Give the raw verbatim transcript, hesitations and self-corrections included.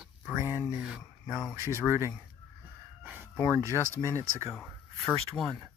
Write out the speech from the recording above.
Brand new. No, she's rooting. Born just minutes ago. First one.